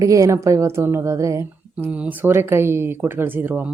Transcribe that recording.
ಅಡುಗೆ ಏನಪ್ಪ ಇವತ್ತು ಅನ್ನೋದಾದರೆ, ಸೋರೆಕಾಯಿ ಕೊಟ್ಟು ಕಳಿಸಿದ್ರು ಅಮ್ಮ.